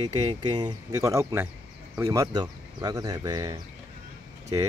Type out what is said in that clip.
Cái con ốc này nó bị mất rồi, bác có thể về chế.